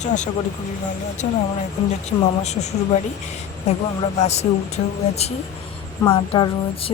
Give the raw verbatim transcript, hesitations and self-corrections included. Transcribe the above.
আশা করি খুবই ভালো আছো। আর আমরা এখন যাচ্ছি মামা শ্বশুর বাড়ি। দেখো, আমরা বাসে উঠেও গেছি, মাটা রয়েছে।